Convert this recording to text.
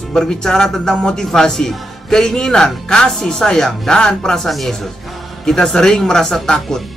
Berbicara tentang motivasi, keinginan, kasih sayang, dan perasaan Yesus. Kita sering merasa takut.